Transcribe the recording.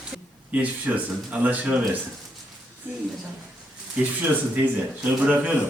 Geçmiş olsun. Allah şifa versin. Geçmiş olsun teyze. Şöyle bırakıyorum.